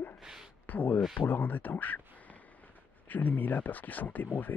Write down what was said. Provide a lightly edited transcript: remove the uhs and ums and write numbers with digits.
pour le rendre étanche. Je l'ai mis là parce qu'il sentait mauvais.